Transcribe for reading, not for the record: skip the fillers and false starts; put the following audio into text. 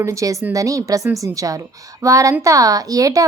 చేసిందని ప్రశంసించారు. వారంతా ఏటా.